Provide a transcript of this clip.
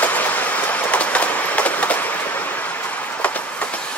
(no speech)